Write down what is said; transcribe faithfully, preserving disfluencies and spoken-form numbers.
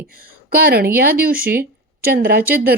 कारण या दिवशी चंद्राचे दर्शन.